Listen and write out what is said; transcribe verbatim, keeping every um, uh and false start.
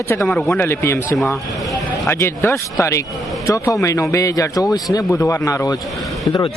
છે તમારું ગોંડલ એપીએમસીમાં. આજે દસ તારીખ, ચોથો મહિનો, બે હજાર ચોવીસને બુધવારના રોજ મિત્રો.